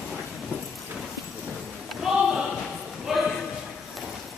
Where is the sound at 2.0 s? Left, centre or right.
Centre.